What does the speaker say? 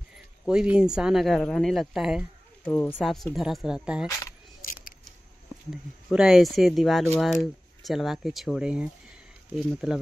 कोई भी इंसान अगर रहने लगता है तो साफ़ सुथरा से रहता है। पूरा ऐसे दीवार उवाल चलवा के छोड़े हैं ये मतलब।